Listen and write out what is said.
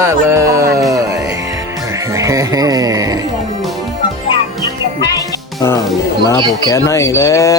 ากเลย อ้าว มาผูกแขนให้แล้